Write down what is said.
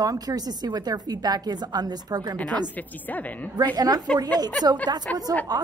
I'm curious to see what their feedback is on this program. And I'm 57. Right, and I'm 48. So that's what's so awesome.